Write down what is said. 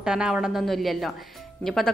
കൂട്ടാനാവണമെന്നൊന്നുമില്ലല്ലോ. ഇനിയിപ്പോൾ.